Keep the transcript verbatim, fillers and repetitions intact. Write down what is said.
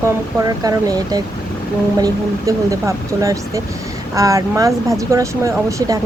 কম করার কারণে এটা মানে হলদে হলদে ভাব চলে আসছে। আর মাছ ভাজি করার সময় অবশ্যই ঢাকনা।